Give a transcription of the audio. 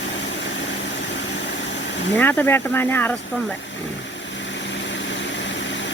మేత పెట్టమని అరుస్తుంది.